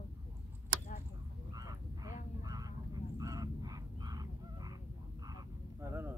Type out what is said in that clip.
Lahat ng sakit. Kaya ang